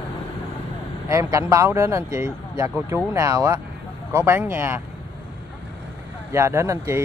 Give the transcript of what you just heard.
Em cảnh báo đến anh chị và cô chú nào á có bán nhà và đến anh chị.